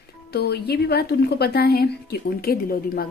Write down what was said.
तो ये भी बात उनको पता है कि उनके दिलो दिमाग।